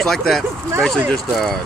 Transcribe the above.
Like that. It's basically just a